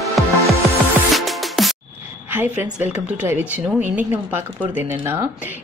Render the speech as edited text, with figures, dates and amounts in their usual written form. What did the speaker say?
Hi friends, welcome to try with Chinu. இன்றைக்கி நம்ம பார்க்க போகிறது என்னென்னா,